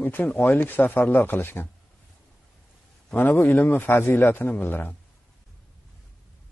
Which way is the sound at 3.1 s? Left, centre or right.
Left.